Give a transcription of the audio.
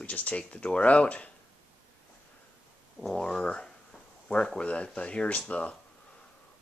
We just take the door out or work with it, but here's the